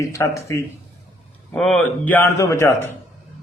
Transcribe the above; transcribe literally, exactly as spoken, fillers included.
چھت سی، اوہ جان توں بچاتی۔